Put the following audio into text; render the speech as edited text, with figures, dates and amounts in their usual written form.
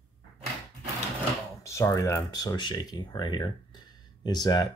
Oh, sorry that I'm so shaky right here. Is that